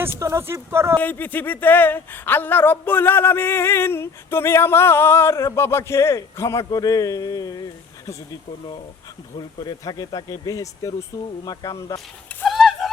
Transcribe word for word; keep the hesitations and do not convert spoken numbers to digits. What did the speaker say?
বেহেশত নসিব করো এই পৃথিবীতে। আল্লাহ রব্বুল আলামিন, তুমি আমার বাবাকে ক্ষমা করে, যদি কোনো ভুল করে থাকে তাকে বেহেশতের উঁচু মাকাম দাও।